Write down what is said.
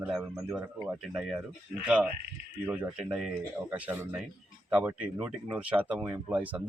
150 మంది వరకు అటెండ్ అయ్యారు. ఇంకా ఈరోజు అటెండ్ అయ్యే అవకాశాలు ఉన్నాయి. కాబట్టి 100కి 100% ఎంప్లాయీస్ అందరూ.